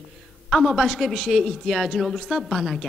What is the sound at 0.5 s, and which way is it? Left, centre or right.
A woman's voice, centre.